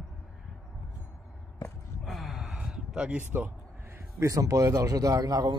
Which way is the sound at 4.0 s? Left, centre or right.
Right.